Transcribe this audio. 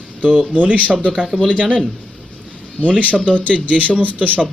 তো মৌলিক শব্দ কাকে বলে জানেন? মৌলিক শব্দ হচ্ছে যে সমস্ত শব্দ।